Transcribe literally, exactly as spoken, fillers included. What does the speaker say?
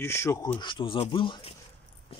Еще кое-что забыл.